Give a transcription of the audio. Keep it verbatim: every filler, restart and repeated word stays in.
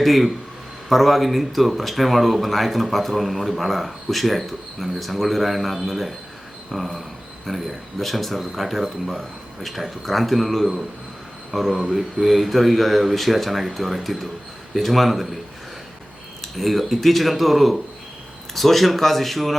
ಪರವಾಗಿ ನಿಂತು ಪ್ರಶ್ನೆ ಮಾಡುವ ಒಬ್ಬ ನಾಯಕನ ಪಾತ್ರವನ್ನು ನೋಡಿ ಭಾಳ ಖುಷಿಯಾಯಿತು ನನಗೆ. ಸಂಗೊಳ್ಳಿ ರಾಯಣ್ಣ ಆದಮೇಲೆ ನನಗೆ ದರ್ಶನ್ ಸರ್ದು ಕಾಟೇರ ತುಂಬ ಇಷ್ಟ ಆಯಿತು. ಕ್ರಾಂತಿನಲ್ಲೂ ಅವರು ಇತರ ಈಗ ವಿಷಯ ಚೆನ್ನಾಗಿತ್ತು ಅವ್ರು ಎತ್ತಿದ್ದು. ಯಜಮಾನದಲ್ಲಿ ಈಗ ಇತ್ತೀಚೆಗಂತೂ ಅವರು ಸೋಷಿಯಲ್ ಕಾಸ್ ಇಶ್ಯೂನ.